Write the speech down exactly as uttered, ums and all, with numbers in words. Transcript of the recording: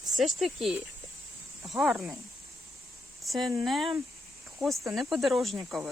Все ж таки гарний. Це не хоста, не подорожникова.